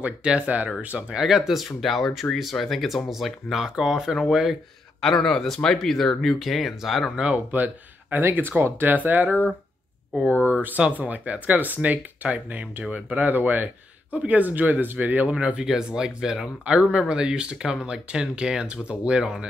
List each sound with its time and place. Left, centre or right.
0.0 s speech: centre
1.2 s speech: centre
5.0 s speech: centre
7.2 s speech: right
8.2 s speech: right
15.3 s speech: centre